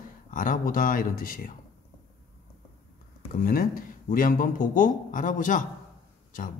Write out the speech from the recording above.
알아보다 이런 뜻이에요. 그러면은 우리 한번 보고 알아보자. 자,